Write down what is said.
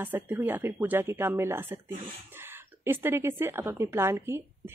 सकते हो या फिर पूजा के काम में ला सकते हो। तो इस तरीके से आप अपनी प्लांट की।